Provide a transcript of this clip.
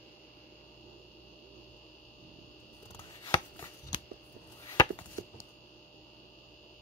(no speech)